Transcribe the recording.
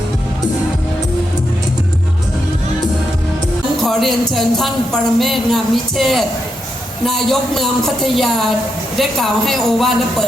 ขอเรียนเชิญท่านปรเมศวร์ งามวิเชษฐ์ นายกเมืองพัทยาได้กล่าวให้โอวาทและเปิด